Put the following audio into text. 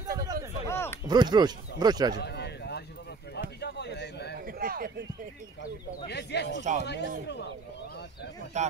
Wróć, wróć, wróć, Radziu. Jest.